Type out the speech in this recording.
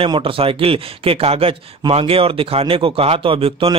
Motorcycle के कागज मांगे और दिखाने को कहा तो अभियुक्तों ने।